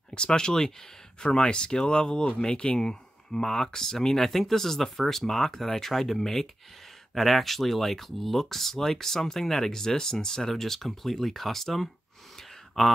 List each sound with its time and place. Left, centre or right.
0.1 s speech: left; by 12.9 s centre